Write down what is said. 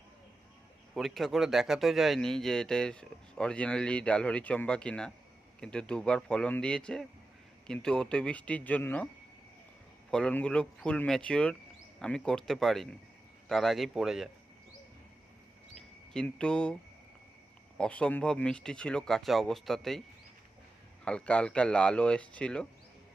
পরীক্ষা করে দেখাতেও যায়নি যে এটা অরিজিনালি ডালহরি চম্বা কিনা, কিন্তু দুবার ফলন দিয়েছে। কিন্তু অতিবৃষ্টির জন্য ফলনগুলো ফুল ম্যাচিওর আমি করতে পারিনি, তার আগেই পড়ে যায়। কিন্তু অসম্ভব মিষ্টি ছিল কাঁচা অবস্থাতেই, হালকা হালকা লালও এসছিল।